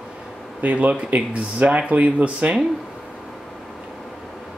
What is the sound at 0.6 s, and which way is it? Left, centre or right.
Speech, right.